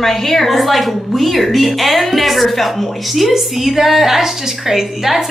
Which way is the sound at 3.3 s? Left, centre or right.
Centre.